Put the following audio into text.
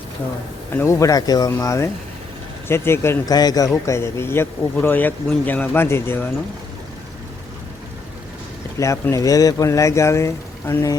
તો અને ઉભડા કહેવામાં આવે, જેથી કરીને ઘાએ ઘા સુકાઈ જાય. એક ઉભડો એક ગુંજામાં બાંધી દેવાનો, એટલે આપણને વેવે પણ લાગ આવે અને.